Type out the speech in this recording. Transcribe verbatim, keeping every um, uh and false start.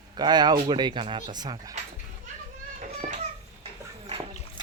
काय अवघड आहे का नाही आता सांगा.